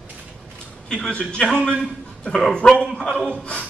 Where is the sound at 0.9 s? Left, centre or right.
Centre.